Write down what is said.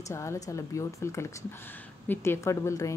చాలా చాలా beautiful collection with affordable range.